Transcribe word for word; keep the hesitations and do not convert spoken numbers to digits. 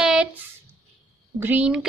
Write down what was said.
Green.